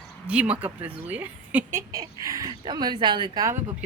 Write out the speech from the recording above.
Діма капризує. То ми взяли кави, поп'ємо.